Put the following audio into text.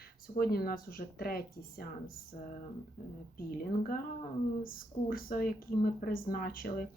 Сьогодні у нас вже третій сеанс пілінга з курсу, який ми призначили.